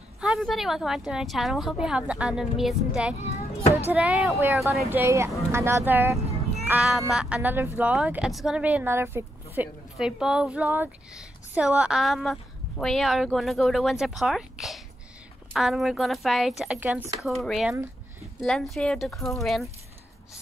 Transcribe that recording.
Hi everybody, welcome back to my channel. Hope you have an amazing day. So today we are going to do another vlog. It's going to be another football vlog. So we are going to go to Windsor Park and we're going to fight against Coleraine, Linfield to Coleraine.